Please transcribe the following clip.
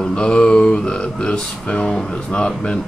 Know that this film has not been